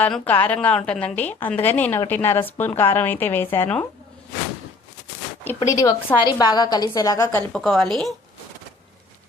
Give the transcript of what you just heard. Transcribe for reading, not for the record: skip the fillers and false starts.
కారంగా ఉంటుందండి, అందుకని నేను 1.5 స్పూన్ కారం అయితే వేశాను. ఇప్పుడు ఇది ఒకసారి బాగా కలిసేలాగా కలుపుకోవాలి.